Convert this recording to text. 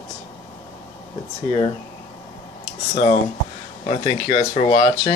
It's here. So I want to thank you guys for watching.